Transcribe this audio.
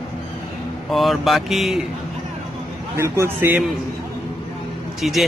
और बाकी बिल्कुल सेम चीज़ें।